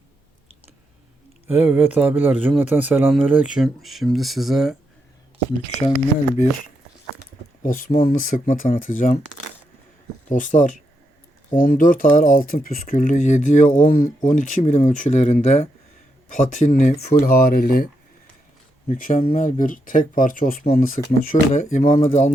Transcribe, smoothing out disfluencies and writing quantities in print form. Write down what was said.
Evet abiler, cümleten selamünaleyküm. Şimdi size mükemmel bir Osmanlı sıkma tanıtacağım. Dostlar, 14 ayar altın püsküllü 7'ye 10 12 milim ölçülerinde patinli, full hareli mükemmel bir tek parça Osmanlı sıkma. Şöyle imamede.